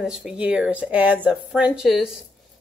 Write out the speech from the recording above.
This for years, add the French's.